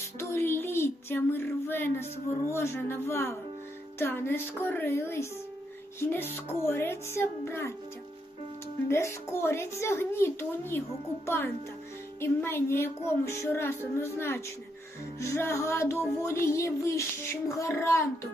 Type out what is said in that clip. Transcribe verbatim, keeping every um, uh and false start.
Століттями рве нас ворожа навала, та не скорились й не скоряться, браття, не скоряться гніту ніг окупанта, імення якому щораз однозначне. Жага до волі є вищим гарантом.